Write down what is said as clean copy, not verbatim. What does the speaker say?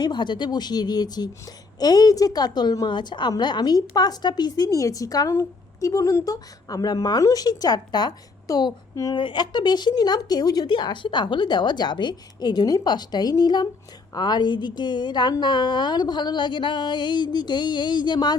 ভাজাতে বসিয়ে দিয়েছি। এই যে কাতল মাছ, আমি 5টা পিসই নিয়েছি, কারণ কি বলুন তো, আমরা মানুষই 4টা, তো একটা বেশি নিলাম, কেউ যদি আসে তাহলে দেওয়া যাবে, এই জন্যই 5টাই নিলাম। আর এইদিকে রান্না আর ভালো লাগে না, এইদিকেই এই যে মাছ।